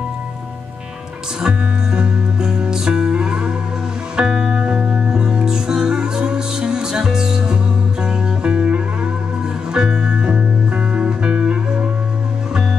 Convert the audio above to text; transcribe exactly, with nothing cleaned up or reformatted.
더는 이제 멈춰진 심장 소리.